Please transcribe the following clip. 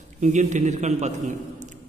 இங்கேயும் 10 இருக்கான்னு பார்த்துக்கோங்க.